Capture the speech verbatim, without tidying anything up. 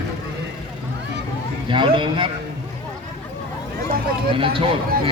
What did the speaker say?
ยาวเดิมครับ ธนโชติ